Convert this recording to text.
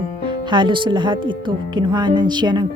Halos lahat ito kinuhanan siya ng